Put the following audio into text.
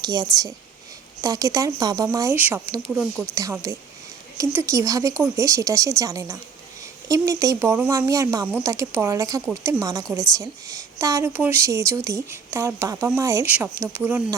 আছে। তাকে তার বাবা মায়ের স্বপ্ন পূরণ করতে হবে, কিন্তু কিভাবে করবে সেটা সে জানে না। এমনিতেই বড় মামি আর মামু তাকে পড়ালেখা করতে মানা করেছেন, তার উপর সে যদি তার বাবা মায়ের স্বপ্ন পূরণ না।